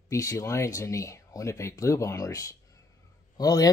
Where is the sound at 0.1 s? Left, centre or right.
Left.